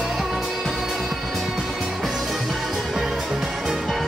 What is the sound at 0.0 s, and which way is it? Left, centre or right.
Music, centre.